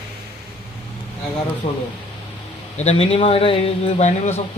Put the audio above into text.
11 16। এটা মিনিমাম, এটা এই বাইন্ডিংগুলো সব।